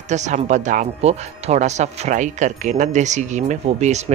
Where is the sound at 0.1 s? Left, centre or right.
Right.